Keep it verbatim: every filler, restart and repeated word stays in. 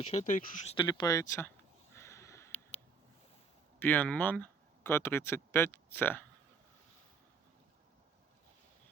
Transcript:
Вибачайте, якщо щось теліпається. Pianman К тридцять п'ять C.